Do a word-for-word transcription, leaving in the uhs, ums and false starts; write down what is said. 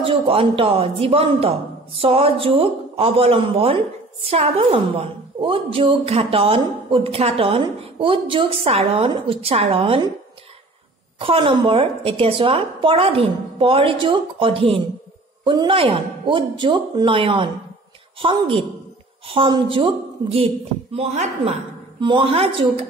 যোগ অন্ত জীৱন্ত, স যোগ অৱলম্বন স্বাৱলম্বন। উদ্যোগ ঘাটন উদ্ঘাটন, উদ্যোগ চাৰণ উচ্চাৰণ। খ নম্বৰ এতিয়া চোৱা, পৰাধীন পৰযোগ অধীন। উন্নয়ন উদ্যোগ নয়ন। সংগীত সমযোগ গীত। মহাত্মা মহাযোগ।